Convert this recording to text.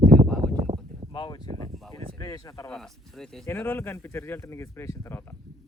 బాగా వచ్చింది కొద్దిగా. బాగా వచ్చింది. ఇది స్ప్రే చేసిన తర్వాత స్ప్రే చేసి ఎన్ని రోజులు కనిపించే రిజల్ట్ నీకు స్ప్రే చేసిన తర్వాత?